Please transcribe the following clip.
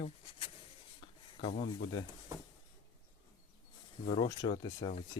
Кавун буде вирощуватися у цій.